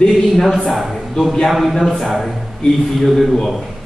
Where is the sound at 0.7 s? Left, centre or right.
Centre.